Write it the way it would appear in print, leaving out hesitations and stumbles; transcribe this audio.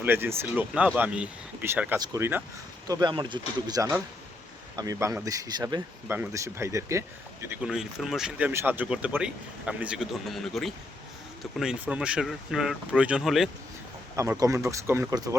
এজেন্সির লোক না বা আমি ভিসার কাজ করি না। তবে আমার যতটুকু জানার, আমি বাংলাদেশি হিসাবে বাংলাদেশি ভাইদেরকে যদি কোনো ইনফরমেশন দিয়ে আমি সাহায্য করতে পারি, আমি নিজেকে ধন্য মনে করি। তো কোনো ইনফরমেশনের প্রয়োজন হলে আমার কমেন্ট বক্সে কমেন্ট করতে পারেন।